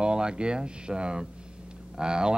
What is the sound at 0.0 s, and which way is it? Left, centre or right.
Speech, right.